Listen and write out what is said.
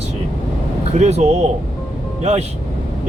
그래서 야.